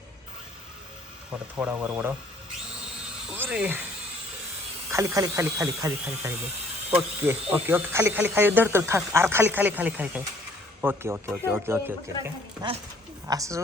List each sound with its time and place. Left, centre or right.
1.5 s speech: centre
3.3 s speech: centre
4.9 s speech: centre